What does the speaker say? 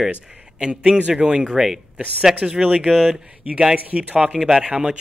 And things are going great. The sex is really good. You guys keep talking about how much